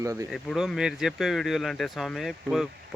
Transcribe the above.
అది. ఇప్పుడు మీరు చెప్పే వీడియోలు అంటే స్వామి,